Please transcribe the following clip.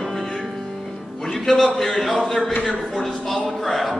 For you. When you come up here, and y'all's never been here before, just follow the crowd.